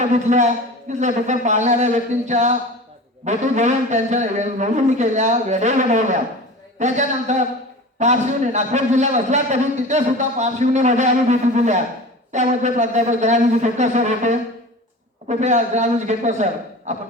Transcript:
बघितल्या, तिथल्या डुक्कर पाळणाऱ्या व्यक्तींच्या भेटी घेऊन त्यांच्या नोंदणी केल्या, व्हिडिओ बनवल्या. त्याच्यानंतर पारशिवनी, नागपूर जिल्ह्यात असला तरी तिथे सुद्धा पारशिवनीमध्ये आम्ही भेटी दिल्या. त्यामध्ये प्राध्यापक जनार्दनजी खेडकर सर होते. कृपया जनार्दनजी खेडकर सर, आपण.